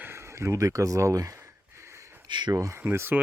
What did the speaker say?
Люди казали, що не.